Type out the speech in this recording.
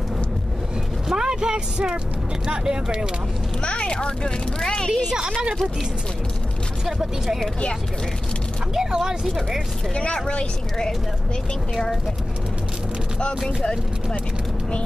My packs are not doing very well. Mine are doing great. These, I'm not gonna put these in sleeves. I'm just gonna put these right here because they're secret rares. I'm getting a lot of secret rares today. They're not really secret rares though. They think they are, but oh, green code. But me.